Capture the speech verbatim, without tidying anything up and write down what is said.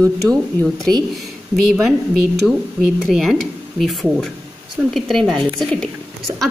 U two U three V one V two V three and V four. So നമുക്ക് ഇത്രയും values കിട്ടി. So.